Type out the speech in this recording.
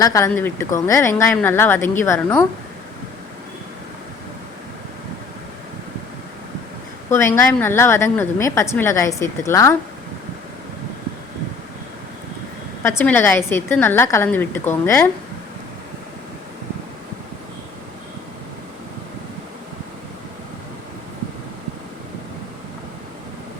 கலந்து விட்டுக்கோங்க. வெங்காயம் நல்லா வதங்கி வரணும். இப்போ வெங்காயம் நல்லா வதங்கினதுமே பச்சை மிளகாயை சேர்த்துக்கலாம். பச்சை மிளகாயை சேர்த்து நல்லா கலந்து விட்டுக்கோங்க.